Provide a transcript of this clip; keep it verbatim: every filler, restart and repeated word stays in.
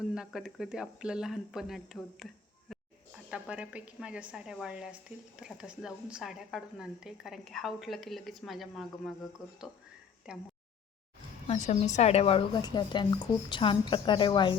ना कधी कधी आपलं लहानपण आठवतं. आता बऱ्यापैकी माझ्या साड्या वाळल्या असतील, तर आता जाऊन साड्या काढून आणते, कारण की हा उठला की लगेच माझ्या मागं मागं करतो. त्यामुळे अशा मी साड्या वाळू घातल्या होत्या आणि खूप छान प्रकारे वाळल्या.